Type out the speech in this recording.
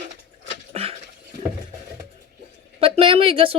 Ba't may amoy gasol?